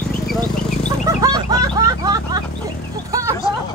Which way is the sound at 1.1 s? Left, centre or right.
Centre.